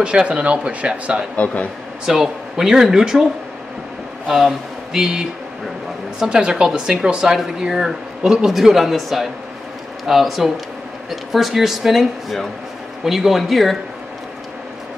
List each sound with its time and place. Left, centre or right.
0.0 s speech: centre
1.3 s a man's voice: left
2.0 s speech: centre
4.3 s speech: centre
4.9 s speech: centre
6.2 s speech: centre